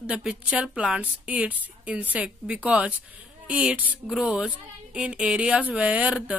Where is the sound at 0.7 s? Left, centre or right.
Right.